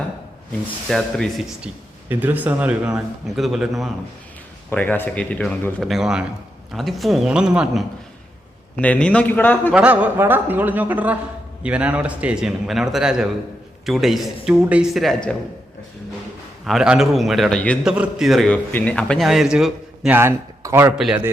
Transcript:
Insta 360 എന്ത് രസമാണെന്ന് അറിയോ കാണാൻ. നമുക്കിതുപോലെ തന്നെ വാങ്ങണം. കുറേ കാശൊക്കെ ഇട്ടിട്ട് വേണം ഇതുപോലെ തന്നെ വാങ്ങാൻ. ആദ്യം ഫോണൊന്ന് മാറ്റണം. നീ നോക്കിക്കടാ, വാടാ വാടാ, നീ ഒളിഞ്ഞ് നോക്കണ്ടടാ. ഇവനാണ് ഇവിടെ സ്റ്റേ ചെയ്യുന്നത്. ഇവനവിടുത്തെ രാജാവ്. 2 ഡേയ്സ് രാജാവ്. അവന്റെ റൂം കേട്ടോ, എന്താ വൃത്തി അറിയോ. പിന്നെ അപ്പം ഞാൻ വിചാരിച്ചു ഞാൻ കുഴപ്പമില്ല, അത്.